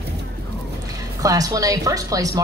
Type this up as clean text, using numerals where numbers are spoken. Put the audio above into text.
Class 1A first place.